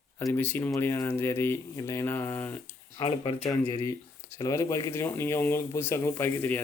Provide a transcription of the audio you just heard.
அது மிஷின் மூலியமானாலும் சரி, இல்லைன்னா ஆள் பறித்தாலும் சரி. சில பேருக்கு பறிக்க தெரியும். நீங்கள் உங்களுக்கு புதுசாக இருக்கும்போது பறிக்க தெரியாது.